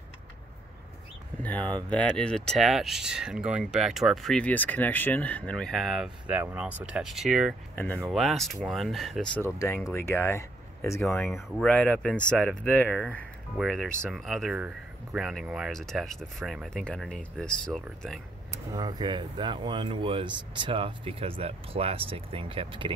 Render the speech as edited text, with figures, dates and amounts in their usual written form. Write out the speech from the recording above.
Now that is attached, and going back to our previous connection, and then we have that one also attached here. And then the last one, this little dangly guy, is going right up inside of there where there's some other grounding wires attached to the frame, I think underneath this silver thing. Okay, that one was tough because that plastic thing kept getting